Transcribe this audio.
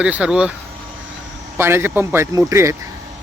सर्व पाण्याचे पंप आहेत, मोटरी आहेत.